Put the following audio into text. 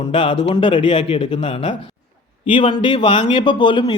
ഉണ്ട്, അതുകൊണ്ട് റെഡിയാക്കി എടുക്കുന്നതാണ്. ഈ വണ്ടി വാങ്ങിയപ്പോൾ പോലും.